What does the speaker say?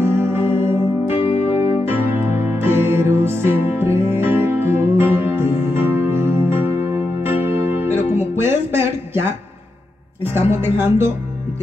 Quiero siempre contemplar. Pero como puedes ver, ya estamos dejando.